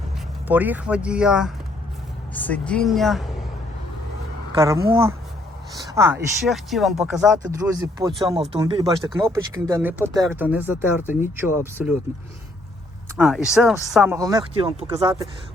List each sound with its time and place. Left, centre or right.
0.4 s speech: centre
4.5 s speech: centre
6.4 s speech: centre
7.6 s speech: centre
13.1 s speech: centre